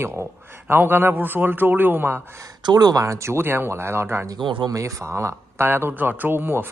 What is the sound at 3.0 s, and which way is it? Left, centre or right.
Speech, right.